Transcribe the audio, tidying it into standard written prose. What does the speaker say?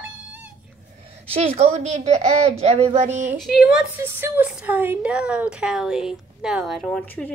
She's going to the edge, everybody. She wants to suicide. No, Callie. No, I don't want you to.